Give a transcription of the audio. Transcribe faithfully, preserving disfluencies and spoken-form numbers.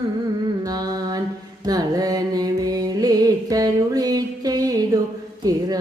നളനെ വിളിച്ചരുളി ചെയ്തു. ചിറ.